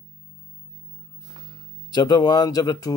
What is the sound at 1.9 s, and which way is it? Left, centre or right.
Speech, centre.